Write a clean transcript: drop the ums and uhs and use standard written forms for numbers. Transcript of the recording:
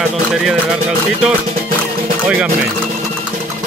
La tontería de dar saltitos, óiganme.